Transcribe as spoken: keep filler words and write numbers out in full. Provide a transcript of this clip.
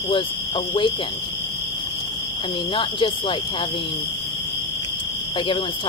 Was awakened. I mean, not just like having, like everyone's talking.